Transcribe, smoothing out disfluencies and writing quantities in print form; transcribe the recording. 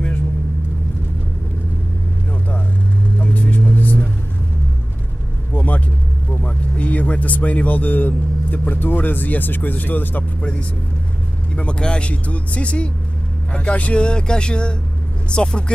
Mesmo. Não, está muito fixe, pá, sim, senhor. Boa máquina, boa máquina. E aguenta-se bem a nível de temperaturas e essas coisas todas, está preparadíssimo. E mesmo a caixa e tudo. Sim. A caixa sofre um bocadinho.